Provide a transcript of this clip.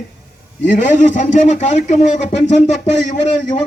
ఈ రోజు సంక్షేమ కార్యక్రమంలో ఒక పెన్షన్ తప్ప.